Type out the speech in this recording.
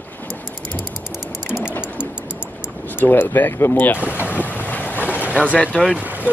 Still out the back a bit more. Yeah. How's that, dude?